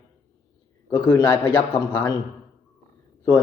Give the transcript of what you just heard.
ก็คือนายพยับคำพันธ์ ส่วน